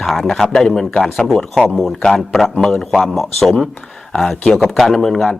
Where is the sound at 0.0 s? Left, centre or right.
Centre.